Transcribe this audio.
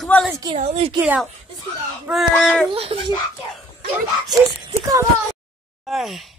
Come on, let's get out. Let's get out. Let's get out. The cops. Alright.